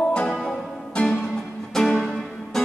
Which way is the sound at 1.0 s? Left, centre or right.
Centre.